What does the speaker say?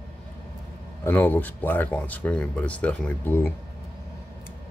I know it looks black on screen, but it's definitely blue.